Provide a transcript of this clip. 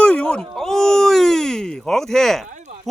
ย พุ่น โอ้ย ของแท้